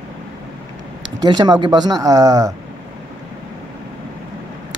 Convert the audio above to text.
Calcium आपके पास ना।